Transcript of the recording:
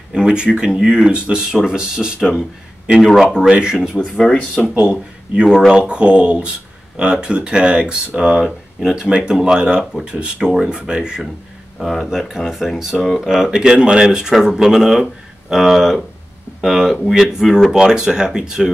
in which you can use this sort of a system in your operations with very simple URL calls to the tags, you know, to make them light up or to store information, that kind of thing. So again, my name is Trevor Blumenau. We at Voodoo Robotics are happy to